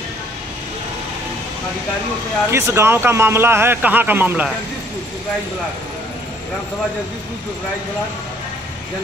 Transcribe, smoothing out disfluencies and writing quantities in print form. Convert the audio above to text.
अधिकारियों से। किस गांव का मामला है, कहां का मामला है? जगदीशपुर पिपराइच ब्लॉक, ग्राम सभा जगदीशपुर पिपराइच ब्लॉक।